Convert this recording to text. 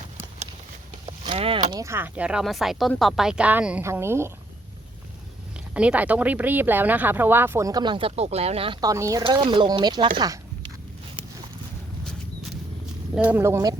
นี่ค่ะ เดี๋ยวเรามาใส่ต้นต่อไปกันทางนี้ อันนี้ต่ายต้องรีบๆแล้วนะคะ เพราะว่าฝนกำลังจะตกแล้วนะ ตอนนี้เริ่มลงเม็ดแล้วค่ะ เริ่มลงเม็ด